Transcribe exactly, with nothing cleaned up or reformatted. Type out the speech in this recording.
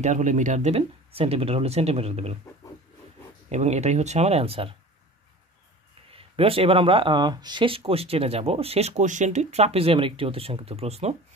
Metre হলে metre দেবেন, centimetre হলে সেন্টিমিটার দেবেন, এবং এটাই হচ্ছে আমার অ্যান্সার। বেশ, এবার আমরা শেষ কোশ্চেনে যাব। শেষ কোশ্চেনটি ট্রাপিজিয়ামের একটি অতি সংক্ষিপ্ত প্রশ্ন।